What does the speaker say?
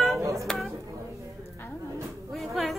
I don't know. We in class.